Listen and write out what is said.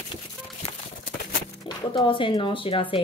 ご当選のお知らせ。